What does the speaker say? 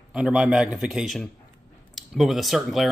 Under my magnification, but with a certain glare.